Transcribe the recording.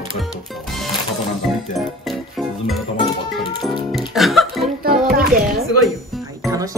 ばっかり取ったわ。パパなんか見て、スズメの卵ばっかり。本当だ。見て。すごいよ。はい、楽しい。